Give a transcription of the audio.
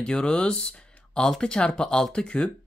Ediyoruz. 6 çarpı 6 küp.